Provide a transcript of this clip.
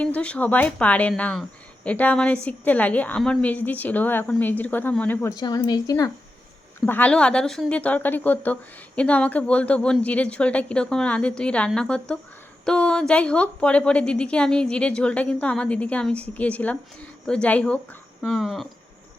কিন্তু সবাই পারে না, এটা মানে শিখতে লাগে। আমার মেজদি ছিল, এখন মেজদির কথা মনে পড়ছে। আমার মেজদি না ভালো আদা রসুন দিয়ে তরকারি করতো, কিন্তু আমাকে বলতো, বোন জিরের ঝোলটা কীরকম রাঁধে তুই রান্না কর তো। তো যাই হোক, পরে পরে দিদিকে আমি জিরের ঝোলটা কিন্তু আমার দিদিকে আমি শিখিয়েছিলাম। তো যাই হোক।